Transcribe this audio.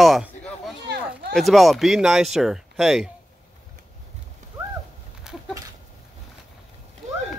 You got a bunch more. Isabella, be nicer. Hey.